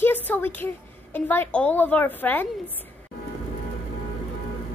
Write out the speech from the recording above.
Here so we can invite all of our friends.